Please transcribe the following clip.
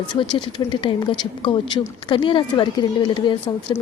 కలిసి వచ్చేటటువంటి టైంగా చెప్పుకోవచ్చు. కన్యారాశి వారికి 2026 సంవత్సరం.